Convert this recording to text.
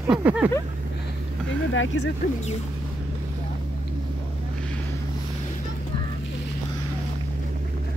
Denk my bekkies ook geniet.